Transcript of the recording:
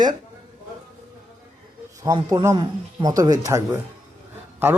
সম্পূর্ণ মতভেদ থাকবে। কারণ।